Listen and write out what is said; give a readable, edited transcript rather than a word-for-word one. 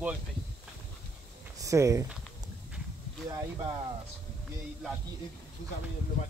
Golpe. Sí. De ahí va, tú sabes lo más.